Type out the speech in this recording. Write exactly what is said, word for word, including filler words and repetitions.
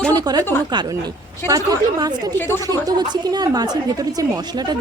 মনে করার কোনো কারণ নেই। পারফেক্টলি মাছটা ঠিকঠাক সেদ্ধ হচ্ছে কিনা আর মাছের ভেতরে যে মশলাটা।